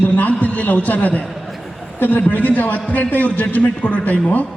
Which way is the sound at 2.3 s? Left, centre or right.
Left.